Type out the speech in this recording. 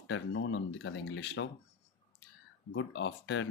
Afternoon ఉంది కదా ఇంగ్లీష్లో. Good afternoon.